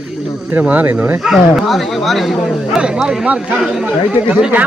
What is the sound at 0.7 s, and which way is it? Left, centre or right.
Speech, right.